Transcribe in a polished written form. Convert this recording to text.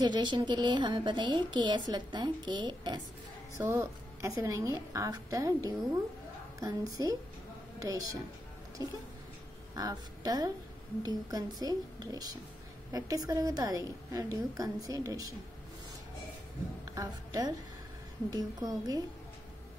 Consideration के लिए हमें पता ही है KS लगता है, KS। सो ऐसे बनाएंगे after due consideration, ठीक है, after due consideration. Practice करोगे तो आ जाएगी। Due consideration, after due को होगे।